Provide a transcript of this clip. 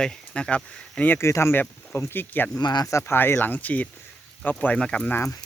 นะครับ อันนี้ก็คือทำแบบผมขี้เกียจมาสะพายหลังฉีด ก็ปล่อยมากับน้ำ